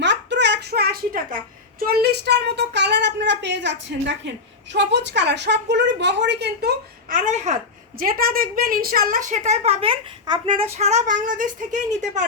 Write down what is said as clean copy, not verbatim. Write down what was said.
মাত্র 180 টাকা। 40টার মতো কালার আপনারা পেয়ে যাচ্ছেন। দেখেন সবুজ কালার, সবগুলোরই বহরই কিন্তু 2.5 হাত। যেটা দেখবেন ইনশাল্লাহ সেটাই পাবেন। আপনারা সারা বাংলাদেশ থেকেই নিতে পারবেন।